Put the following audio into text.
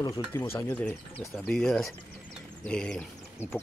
Los últimos años de nuestras vidas un poco.